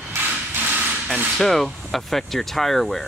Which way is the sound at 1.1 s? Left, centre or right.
Centre.